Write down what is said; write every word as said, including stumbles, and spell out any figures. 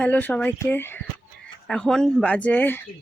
Hello সবাইকে, এখন বাজে।